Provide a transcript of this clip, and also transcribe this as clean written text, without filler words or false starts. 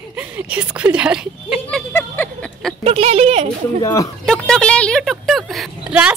School जा रही। टुक ले लिए, तुम जाओ। टुक टुक ले लियो, टुक टुक।